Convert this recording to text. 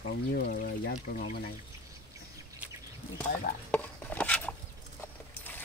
Còn nhiêu rồi giá còn ngồi bên này. Tới bạn.